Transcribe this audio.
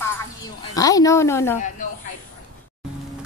Ano yung ano? Ay, no. No high.